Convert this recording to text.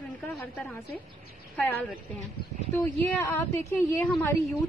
इनका हर तरह से ख्याल रखते हैं। तो ये आप देखें, ये हमारी यूथ।